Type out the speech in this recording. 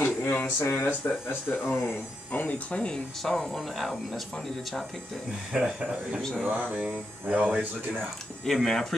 You know what I'm saying? That's the only clean song on the album. That's funny that y'all picked that. You know what I mean? We always looking out. Yeah, man. I